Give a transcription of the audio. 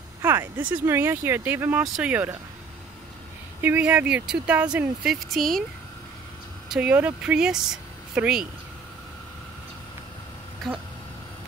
Hi, this is Maria here at David Moss Toyota. Here we have your 2015 Toyota Prius 3.